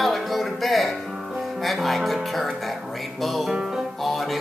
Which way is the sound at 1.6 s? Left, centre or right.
Centre.